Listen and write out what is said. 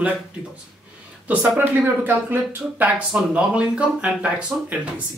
2,50,000. So separately we have to calculate tax on normal income and tax on LTC.